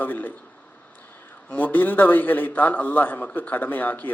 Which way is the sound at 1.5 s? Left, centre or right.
Left.